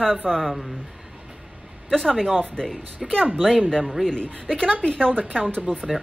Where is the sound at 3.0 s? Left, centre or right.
Centre.